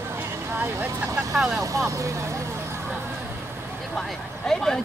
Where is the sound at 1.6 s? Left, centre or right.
Right.